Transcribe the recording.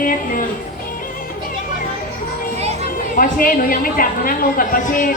หนึ่ง ปอเช่หนูยังไม่จับหนูนั่งลงก่อนปอเช่